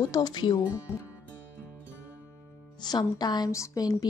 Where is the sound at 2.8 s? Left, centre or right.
Left.